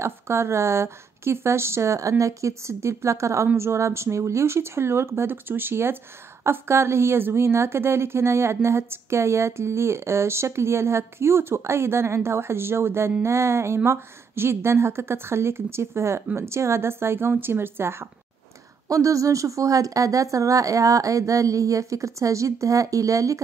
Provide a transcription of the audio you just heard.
أفكار كيفاش انك تسدي البلاكار أو المجوره باش ما يوليوش يتحلوا لك بهذوك التوشيات، أفكار اللي هي زوينة. كذلك هنايا عندنا هاد التكايات اللي الشكل ديالها cute، وأيضا عندها واحد الجودة ناعمة جدا، هكا كتخليك انت غادا سايقه وانت مرتاحة. وندوزو نشوفوا هاد الأداة الرائعة أيضا اللي هي فكرتها جد هائلة اللي.